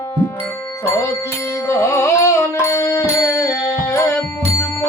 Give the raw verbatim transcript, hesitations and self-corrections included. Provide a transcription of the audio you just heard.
সখী গণে। পুষ্প।